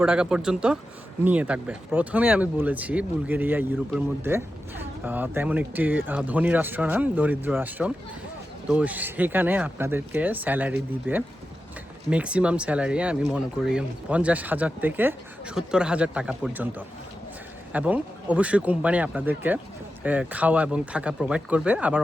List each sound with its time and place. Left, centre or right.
0.0 s speech: centre